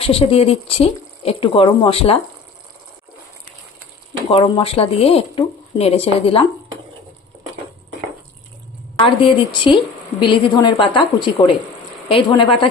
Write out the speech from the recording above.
শেষে দিয়ে দিচ্ছি একটু গরম মশলা। গরম মশলা দিয়ে একটু নেড়ে চেড়ে দিলাম। আর দিয়ে দিচ্ছি বিলিতি ধনের পাতা কুচি করে। এই ধনে পাতা।